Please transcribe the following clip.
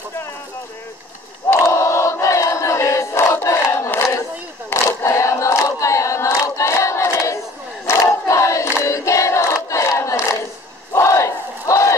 岡山です。岡山です。岡山、岡山、岡山です。岡言うけど岡山です。おいおい。